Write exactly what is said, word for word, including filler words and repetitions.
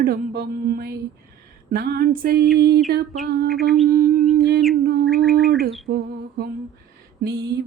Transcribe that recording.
பொம்மை. நான் செய்த பாவம் என்னோடு போகும். நீ.